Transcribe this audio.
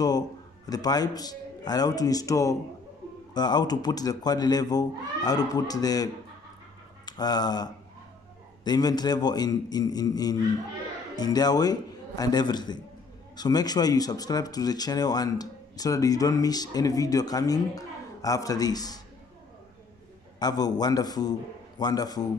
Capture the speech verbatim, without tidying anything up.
The pipes and how to install, uh, how to put the quad level, how to put the uh, the invert level in, in, in, in, in their way and everything. So make sure you subscribe to the channel and so that you don't miss any video coming after this. Have a wonderful, wonderful.